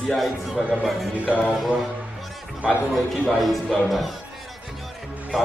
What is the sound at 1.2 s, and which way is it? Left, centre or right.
Music, left.